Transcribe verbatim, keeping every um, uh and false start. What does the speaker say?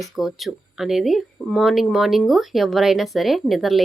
చేసుకోవచ్చు అనేది morning morning ఎవరైనా సరే నిద్ర.